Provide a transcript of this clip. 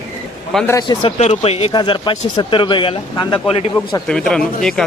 1570 रुपये, 1570 रुपये गेला कांदा. क्वालिटी बघू शकता मित्रांनो, एक.